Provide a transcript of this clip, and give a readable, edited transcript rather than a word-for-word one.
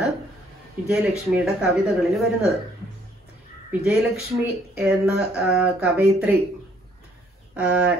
വിജയലക്ഷ്മിയുടെ കവിതകളിൽ വരുന്നത്. വിജയലക്ഷ്മി എന്ന കവയിത്രി.